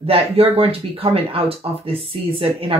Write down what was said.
that you're going to be coming out of this season in a